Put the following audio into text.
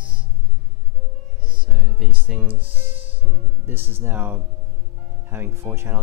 So these things, this is now having 4 channels.